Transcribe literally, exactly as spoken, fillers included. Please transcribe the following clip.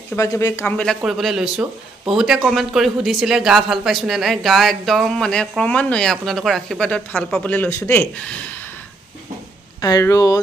কিবা কিবি কামবিলাক কৰিবলৈ লৈছোঁ। বহুতে কমেণ্ট কৰি সুধিছিলে গা ভাল পাইছোনে নাই। গা একদম মানে ক্ৰমান্বয়ে আপোনালোকৰ আশীৰ্বাদত ভাল পাবলৈ লৈছোঁ দেই। আৰু।